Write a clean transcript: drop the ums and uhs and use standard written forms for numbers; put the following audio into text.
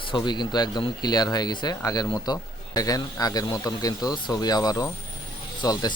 ছবি কিন্তু একদম ক্লিয়ার হয়ে গেছে আগের মতো। দেখেন আগের মতন কিন্তু ছবি আবারও চলতেছে।